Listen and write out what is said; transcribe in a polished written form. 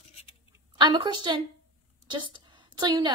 I'm a Christian, just so you know.